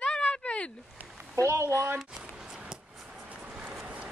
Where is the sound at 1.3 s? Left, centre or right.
Right.